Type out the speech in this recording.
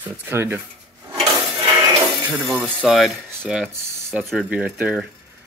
So it's kind of on the side, so that's where it'd be right there.